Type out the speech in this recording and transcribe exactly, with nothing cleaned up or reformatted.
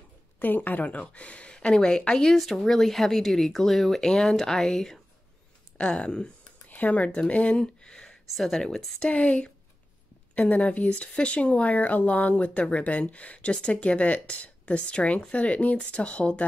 thing. I don't know. Anyway, I used really heavy duty glue and I um, hammered them in so that it would stay. And then I've used fishing wire along with the ribbon just to give it the strength that it needs to hold that.